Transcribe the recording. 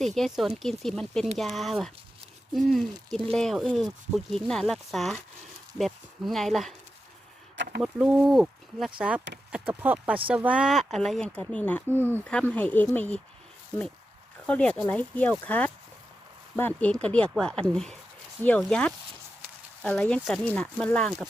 สิยายสอนกินสิมันเป็นยาว่ะ กินแล้วเออผู้หญิงน่ะ รักษา แบบไงล่ะ มดลูก รักษากระเพาะปัสสาวะอะไรอย่างกันนี่นะทำให้เองไม่ เขาเรียกอะไรเยี่ยวคัด บ้านเองก็เรียกว่าอัน เยี่ยวยัด อะไรอย่างกันนี่นะมันล่างกับ